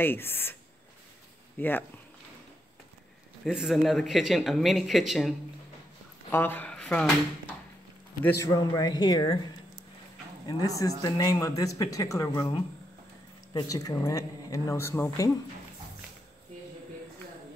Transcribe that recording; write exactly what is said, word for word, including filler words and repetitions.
Place. Yep. This is another kitchen, a mini kitchen off from this room right here. And this is the name of this particular room that you can rent and no smoking. Here's your big tub.